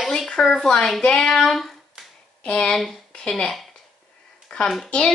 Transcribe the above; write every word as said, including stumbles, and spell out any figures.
Slightly curved line down and connect. Come in.